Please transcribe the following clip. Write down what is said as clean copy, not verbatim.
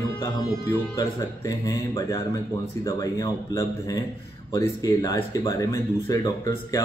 का हम उपयोग कर सकते हैं, बाजार में कौन सी दवाइयाँ उपलब्ध हैं और इसके इलाज के बारे में दूसरे डॉक्टर्स क्या।